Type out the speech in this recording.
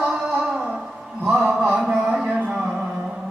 भवनयना।